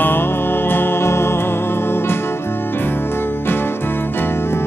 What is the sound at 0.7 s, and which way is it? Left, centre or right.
Music, left.